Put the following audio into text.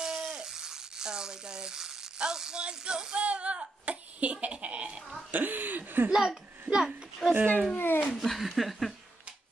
Oh, they go. Oh, mine's got further. Yeah. Look, look, the snowman.